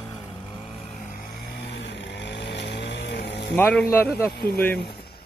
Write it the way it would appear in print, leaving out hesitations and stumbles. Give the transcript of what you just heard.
Marulları da sulayayım.